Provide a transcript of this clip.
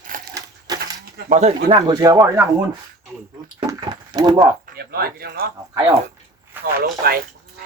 บ่เทิดกินน้ำหัวเชื้อบ่ หรือน้ำองุ่น องุ่นบ่ ຮຽບຮ້ອຍພີ່ນ້ອງເນາະ. ເອົາ ໄຂອອກ. ຫໍ່ລົງໄປ.